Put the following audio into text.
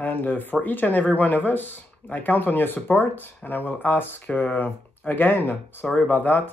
And for each and every one of us, I count on your support, and I will ask again, sorry about that.